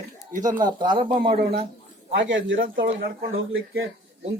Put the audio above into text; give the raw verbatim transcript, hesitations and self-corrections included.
ಇದನ್ನ ಪ್ರಾರಂಭ ಮಾಡೋಣ. ಹಾಗೆ ನಿರಂತರವಾಗಿ ನಡ್ಕೊಂಡು ಹೋಗ್ಲಿಕ್ಕೆ. ಮುಂದೆ.